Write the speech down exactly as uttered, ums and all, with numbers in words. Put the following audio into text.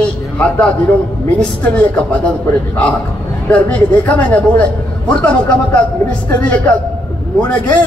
ಹದ್ದ ದಿನು ಮಿನಿಸ್ಟರಿಯಕ ಬದಲು ಕುರೆ ವಿವಾಹಕ ಮೀಗೆ ದೇಕಮೆನೆ ಬೋಳೆ ಪುರ್ತಮ ಕಮಕ ಮಿನಿಸ್ಟರಿಯಕ ನುನಗೆ.